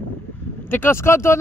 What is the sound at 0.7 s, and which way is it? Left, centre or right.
Speech, left.